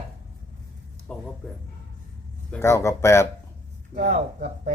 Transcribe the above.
9 กับ 8 9 กับ 8 9 กับ